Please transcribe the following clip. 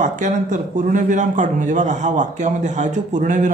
वाक्यानंतर पूर्णविराम काढून, म्हणजे बघा हा वाक्यामध्ये हा जो पूर्णविराम.